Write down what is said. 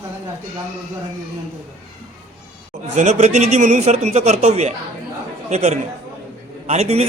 गांधी राष्ट्रीय ग्राम रोजगार हमी योजनेअंतर्गत. जनप्रतिनिधी म्हणून सर, तुमचं कर्तव्य आहे ते करणे आणि तुम्ही.